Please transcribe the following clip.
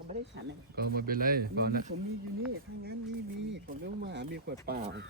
ไม่ได้ฉันนะ ก็ไม่เป็นไรพอละ ผมมีอยู่นี่ถ้างั้นนี่มี ผมนึกว่ามีขวดเปล่า